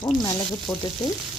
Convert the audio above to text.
மிளகு போட்டுட்டு.